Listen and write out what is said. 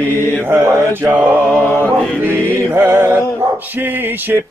Leave her, Johnny, leave her. She shipped.